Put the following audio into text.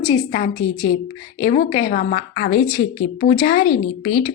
સ્થાનથી જે એવું કહેવામાં આવે છે કે પૂજારીની પીઠ.